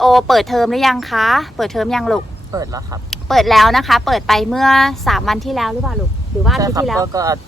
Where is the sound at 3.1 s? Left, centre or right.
Centre.